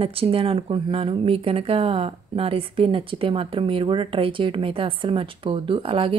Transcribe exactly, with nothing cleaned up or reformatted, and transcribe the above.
నచ్చింది అని అనుకుంటున్నాను. మీకు కనుక నా రెసిపీ నచ్చితే మాత్రం మీరు కూడా ట్రై చేయడం అయితే అస్సలు మర్చిపోవద్దు. అలాగే.